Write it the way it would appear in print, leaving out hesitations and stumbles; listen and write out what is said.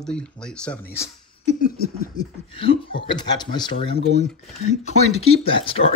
The late 70s. Or that's my story. I'm going to keep that story.